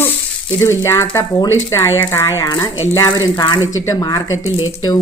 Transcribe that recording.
ഇതുമില്ലാത്ത പോളിഷ്ഡായ കായാണ് എല്ലാവരും കാണിച്ചിട്ട് മാർക്കറ്റിൽ ഏറ്റവും